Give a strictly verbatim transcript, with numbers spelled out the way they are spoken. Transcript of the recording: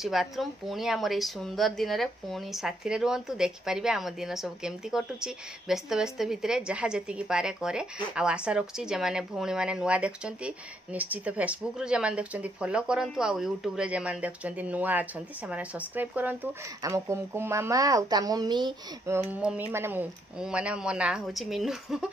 Bathroom. ପୁଣି ଆମର ଏଇ ସୁନ୍ଦର ଦିନରେ ପୁଣି ସାଥିରେ ରୁହନ୍ତୁ, ଦେଖିପାରିବେ ଆମ ଦିନ ସବୁ କେମିତି କଟୁଛି। ବ୍ୟସ୍ତ ବ୍ୟସ୍ତ ଭିତରେ ଯାହା ଯେତିକି ପାରେ କରେ। ଆଉ ଆଶା ରଖୁଛି, ଯେମାନେ ଭଉଣୀମାନେ ନୂଆ ଦେଖୁଛନ୍ତି, ନିଶ୍ଚିତ ଫେସବୁକ୍ରୁ ଯେମାନେ ଦେଖୁଛନ୍ତି ଫଲୋ କରନ୍ତୁ, ଆଉ ୟୁଟ୍ୟୁବରେ ଯେମାନେ ଦେଖୁଛନ୍ତି, ନୂଆ ଅଛନ୍ତି, ସେମାନେ ସବସ୍କ୍ରାଇବ୍ କରନ୍ତୁ। ଆମ କୁମକୁମ ମାମା ଆଉ ତା ମମି, ମମି ମାନେ ମୁଁ ମୁଁ ମାନେ ମୋ ନାଁ ହେଉଛି ମିନୁ।